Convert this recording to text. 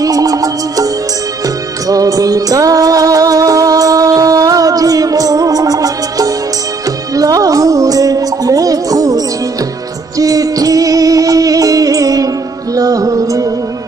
କବିତା ଆଜି ମୁଁ ଲହୁରେ ଲେଖୁଛି ଚିଠି ଲହୁରେ।